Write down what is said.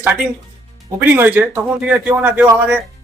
Starting opening হয়েছে তখন থেকে কেউ না কেউ আমাদের।